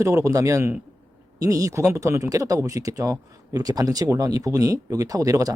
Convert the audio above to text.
적으로 본다면 이미 이 구간부터는 좀 깨졌다고 볼 수 있겠죠. 이렇게 반등 치고 올라온 이 부분이 여기 타고 내려가지.